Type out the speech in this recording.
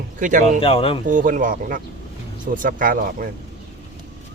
คือจัง บอกเจ้านำ ปูเพิ่นบอกเนาะสูตรสับขาหลอกเนี่ย